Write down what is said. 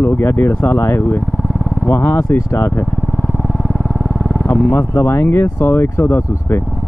हो गया, 1.5 साल आए हुए, वहाँ से स्टार्ट है। अब मस्त दबाएंगे 100 110 उस पर।